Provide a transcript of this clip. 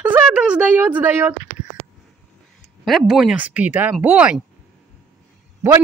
Задом сдает, сдает. Боня спит, а? Бонь! Бонь!